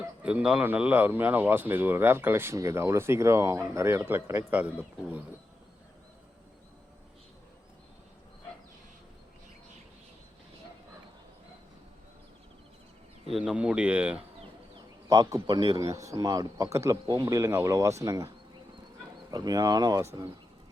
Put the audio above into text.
இருந்தாலும் நல்ல அருமையான வாசனை. இது ஒரு ரேர் கலெக்ஷனுங்க. இது அவ்வளோ சீக்கிரம் நிறைய இடத்துல கிடைக்காது இந்த பூ. இது நம்முடைய பாக்கு பன்னீருங்க. சும்மா அப்படி பக்கத்தில் போக முடியலைங்க, அவ்வளோ வாசனைங்க, அருமையான வாசனைங்க.